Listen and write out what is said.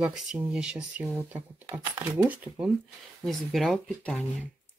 Глоксинья. Сейчас я его вот так вот отстригу, чтобы он не забирал питание.